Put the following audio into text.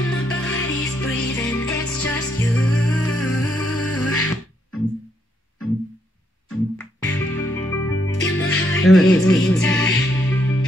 My body's breathing, it's just you. Feel my heart, Evet. It's beating.